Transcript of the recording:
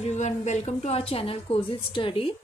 Everyone, welcome to our channel Cozy Study.